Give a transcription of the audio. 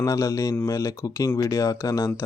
ಚಾನಲಲ್ಲಿ ಇನ್ಮೇಲೆ cooking video ಹಾಕೋಣ ಅಂತ.